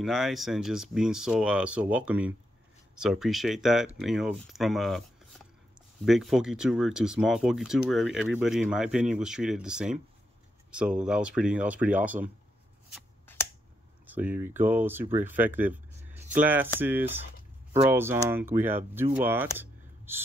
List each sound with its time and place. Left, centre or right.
0.0 s speech: centre
6.0 s speech: centre
12.9 s shuffling cards: centre
14.1 s speech: centre
19.6 s a sound: centre